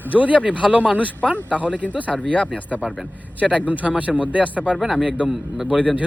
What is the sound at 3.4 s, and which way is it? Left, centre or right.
Speech, left.